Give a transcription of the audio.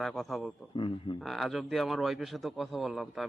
কথা বলতো। হুম হুম। আজ অব্দি আমার ওয়াইফের সাথে কথা বললাম, তা।